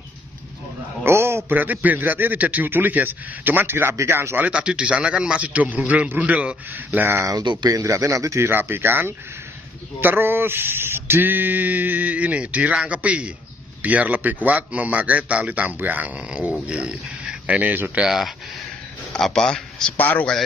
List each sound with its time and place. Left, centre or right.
1.0 s a sound: right
1.6 s a sound: right
4.1 s speech: right
4.4 s a man's voice: centre
5.9 s a sound: right
7.2 s speech: right
8.5 s speech: right
9.9 s a sound: right
16.6 s speech: centre
17.9 s a man's voice: centre
19.1 s speech: centre
20.0 s speech: left